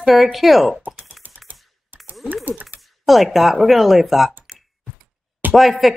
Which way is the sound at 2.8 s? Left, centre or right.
Centre.